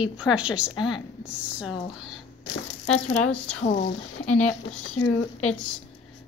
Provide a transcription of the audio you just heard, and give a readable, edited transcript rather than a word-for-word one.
Precious ends. So that's what I was told, and it's.